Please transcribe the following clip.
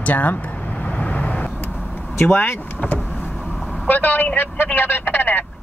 Dump. Do what? We're going up to the other Cenex.